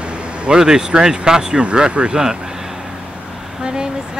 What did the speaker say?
What do these strange costumes represent? My name is